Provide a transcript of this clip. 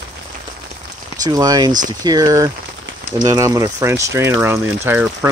Two lines to here, and then I'm going to French drain around the entire perimeter.